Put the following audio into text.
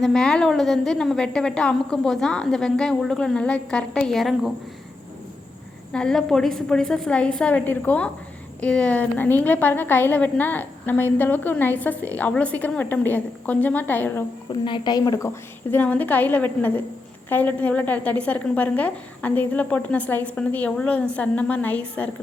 அந்த மேலே உள்ளது வந்து நம்ம வெட்ட வெட்ட அமுக்கும் போது தான் அந்த வெங்காயம் உள்ளுக்குள்ளே நல்லா கரெக்டாக இறங்கும். நல்லா பொடிசு பொடிசாக ஸ்லைஸாக வெட்டியிருக்கோம். இது நீங்களே பாருங்கள், கையில் வெட்டினா நம்ம இந்த அளவுக்கு நைஸாக அவ்வளோ சீக்கிரமாக வெட்ட முடியாது, கொஞ்சமாக டைம் எடுக்கும். இது நான் வந்து கையில் வெட்டினது. கையில் வெட்டினது எவ்வளோ தடிசாக இருக்குன்னு பாருங்கள். அந்த இதில் போட்டு நான் ஸ்லைஸ் பண்ணது எவ்வளோ சன்னமாக நைஸாக இருக்குது.